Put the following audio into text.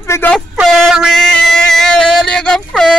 You go furry! You go furry!